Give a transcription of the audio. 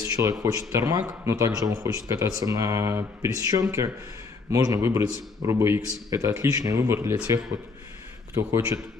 Если человек хочет тармак, но также он хочет кататься на пересеченке, можно выбрать RuBX. Это отличный выбор для тех, вот, кто хочет.